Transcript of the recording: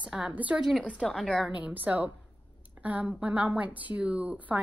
The storage unit was still under our name, so my mom went to